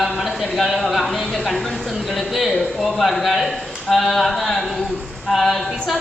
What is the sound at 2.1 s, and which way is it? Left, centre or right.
Speech, centre.